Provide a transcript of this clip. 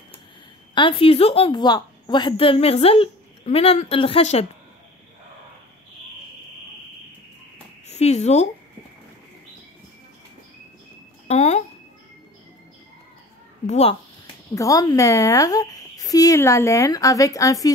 Un fuseau en bois، واحد المغزل من الخشب. Fuseau en bois. Grand-mère file la laine avec un fuseau.